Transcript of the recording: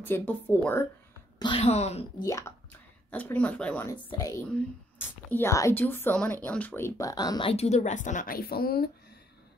Did before. But yeah, that's pretty much what I wanted to say. Yeah, I do film on an Android, but I do the rest on an iPhone.